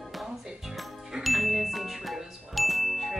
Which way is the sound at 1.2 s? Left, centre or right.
Centre.